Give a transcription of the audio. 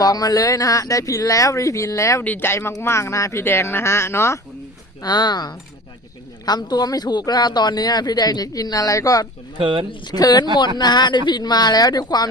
บอกมาเลยนะฮะ ได้พิณแล้วได้พิณแล้วดีใจมากๆนะพี่แดงนะฮะเนาะ ทำตัวไม่ถูกแล้วตอนนี้พี่แดงจะกินอะไรก็ เขิน เขินหมดนะฮะได้พิณมาแล้วด้วยความ